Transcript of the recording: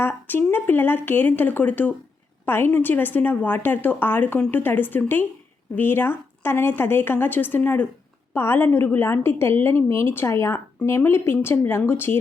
చిన్న పిల్లలా కేరింతలు కొడుతూ పైనుంచి వస్తున్న వాటర్తో ఆడుకుంటూ తడుస్తుంటే వీరా తననే తదేకంగా చూస్తున్నాడు. పాల నురుగు లాంటి తెల్లని మేనిఛాయ, నెమలి పింఛం రంగు చీర.